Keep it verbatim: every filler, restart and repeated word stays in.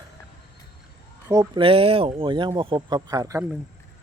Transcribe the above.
ครบแล้ว โอ้ยยังบ่ครบครับขาดคันหนึ่ง